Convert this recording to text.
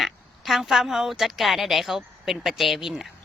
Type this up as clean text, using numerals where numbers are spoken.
ทางฟาร์มเฮาจัดการแนวใด เขาเป็นประแจวินน่ะ